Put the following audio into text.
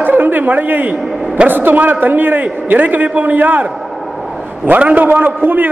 மழையை, பரிசுத்தமான தண்ணீரை இறைக்க வைப்பவன் யார்? வறண்டு போன பூமி.